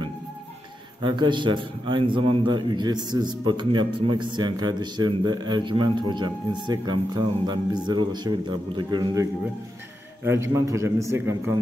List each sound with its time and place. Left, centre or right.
1.0 s a man's voice: centre